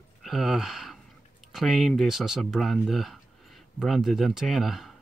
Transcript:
claim this as a branded antenna.